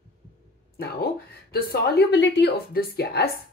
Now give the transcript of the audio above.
Now, the solubility of this gas